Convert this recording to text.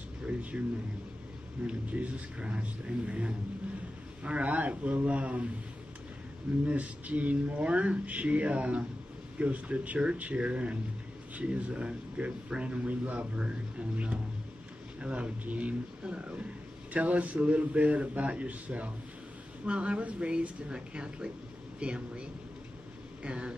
Praise your name. In the name of Jesus Christ, amen. All right, well, Miss Jean Moore, she goes to church here, and she is a good friend, and we love her. And hello, Jean. Hello. Tell us a little bit about yourself. Well, I was raised in a Catholic family, and